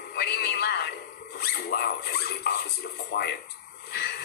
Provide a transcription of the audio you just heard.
What do you mean loud? Loud as in the opposite of quiet.